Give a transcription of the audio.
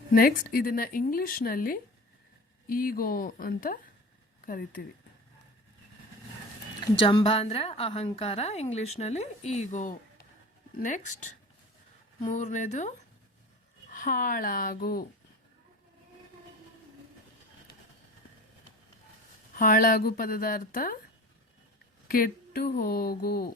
Next ಇದನ್ನು ಇಂಗ್ಲೀಷ್ನಲ್ಲಿ ಈಗೋ ಅಂತ ಕರಿತೀವಿ. ಜಂಬ ಅಂದರೆ ಅಹಂಕಾರ, ಇಂಗ್ಲೀಷ್ನಲ್ಲಿ ಈಗೋ. ನೆಕ್ಸ್ಟ್ ಮೂರನೇದು ಹಾಳಾಗು. ಹಾಳಾಗು ಪದದ ಅರ್ಥ ಕೆಟ್ಟು ಹೋಗು.